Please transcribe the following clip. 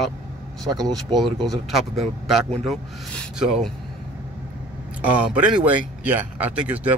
It's like a little spoiler that goes at the top of the back window. So, but anyway, yeah, I think it's